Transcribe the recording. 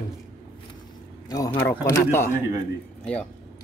Oh, ngarokok toh. Ayo.